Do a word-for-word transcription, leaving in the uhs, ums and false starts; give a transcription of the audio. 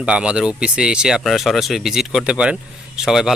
বা আমাদের অফিসে এসে আপনারা সরাসরি ভিজিট করতে পারেন। সবাই ভালো।